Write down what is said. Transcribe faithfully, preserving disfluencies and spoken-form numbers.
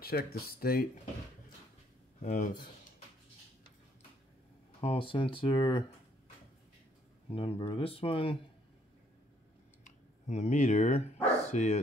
Check the state of Hall sensor number this one. On the meter, see.